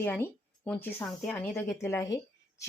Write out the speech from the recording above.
आणि उंची सांगते. आणि इथं घेतलेलं आहे.